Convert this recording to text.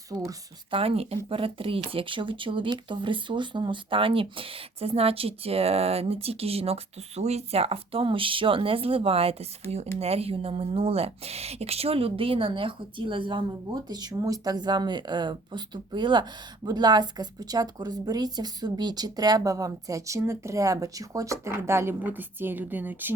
Ресурсу, стані імператриці. Якщо ви чоловік, то в ресурсному стані це значить, не тільки жінок стосується, а в тому, що не зливаєте свою енергію на минуле. Якщо людина не хотіла з вами бути, чомусь так з вами поступила, будь ласка, спочатку розберіться в собі, чи треба вам це, чи не треба, чи хочете ви далі бути з цією людиною, чи